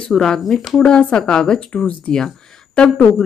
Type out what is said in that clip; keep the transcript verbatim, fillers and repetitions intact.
सुराग में थोड़ा सा कागज ढूंस दिया। तब टोकरी।